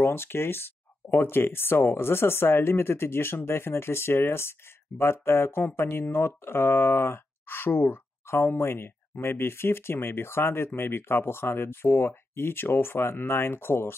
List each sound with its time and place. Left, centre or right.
0.0 s speech: left